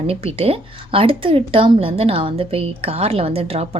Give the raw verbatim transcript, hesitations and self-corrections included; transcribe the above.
அனுப்பிட்டு அடுத்த டேர்ம்லேருந்து நான் வந்து போய் காரில் வந்து ட்ராப்.